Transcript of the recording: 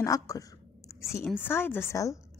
Occur. See, inside the cell.